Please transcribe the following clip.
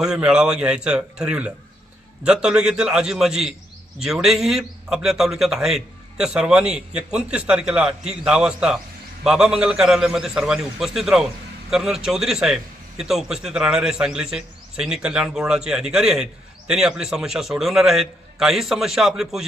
भव्य मेळावा घ्यायचं ठरवलं. जत तालुक्यातील आजी माजी जेवढेही आपल्या तालुक्यात आहेत, त्या सर्वांनी 29 तारखेला ठीक 10 वाजता बाबा मंगल कार्यालयामध्ये सर्वांनी उपस्थित राहून कर्नल चौधरी साहेब इथं उपस्थित राहणार आहे. सांगलीचे सैनिक कल्याण बोर्डाचे अधिकारी आहेत, त्यांनी आपली समस्या सोडवणार आहेत. काही समस्या आपले फौजी.